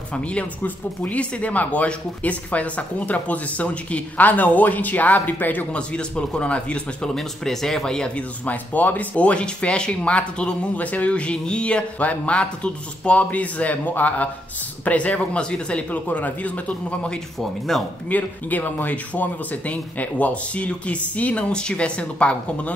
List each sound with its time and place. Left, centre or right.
0.1 s speech: left
5.7 s speech: left
7.2 s speech: centre
8.1 s speech: left
15.9 s speech: left
17.4 s speech: centre
18.0 s speech: left
21.5 s speech: centre